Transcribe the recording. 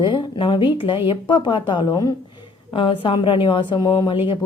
நம்ம வீட்டில் எப்போ பார்த்தாலும் சாம்பிராணி வாசமோ மல்லிகைப்பூ.